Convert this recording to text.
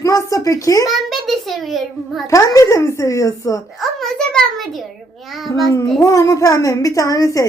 Çıkmazsa peki? Pembe de seviyorum hatta. Pembe de mi seviyorsun? Olmazsa pembe diyorum ya. Mor mu pembe mi? Bir tane seç.